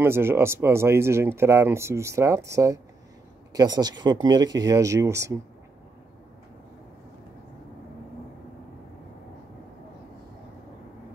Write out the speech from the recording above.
Mas as raízes já entraram no substrato, sabe? Que essa acho que foi a primeira que reagiu assim.